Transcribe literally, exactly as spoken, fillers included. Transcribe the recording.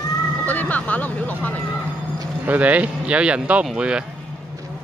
我嗰啲馬馬騮唔曉落翻嚟嘅。佢哋有人多唔會嘅。